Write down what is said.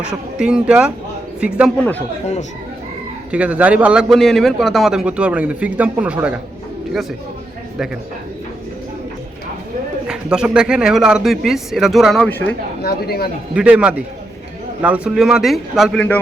দর্শক, তিনটা ফিক্স দাম 1500। 1500। ঠিক আছে, যারই ভালো লাগবে নিয়ে নেবেন, কোনো দামাদামি করতে পারবেন না কিন্তু, ফিক্স দাম 1500 টাকা। ঠিক আছে, দেখেন দর্শক দেখেন, এ হলো আর দুই পিস, এটা জোড়া না অবশ্যই? না, দুইটাই মাদি। দুইটাই মাদি, লাল চুল্লিও মাদি, লাল প্লেনটাও।